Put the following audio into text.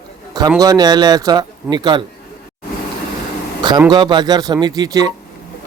खामगाव न्यायालयाचा निकाल. खामगाव बाजार समितीचे.